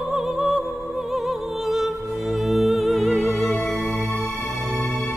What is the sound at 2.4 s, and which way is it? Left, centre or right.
Music, centre.